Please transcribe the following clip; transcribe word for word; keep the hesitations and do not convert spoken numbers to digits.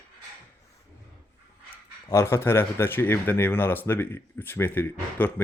Arxa tərəfdəki evdən evin arasında bir üç metr, dörd metr.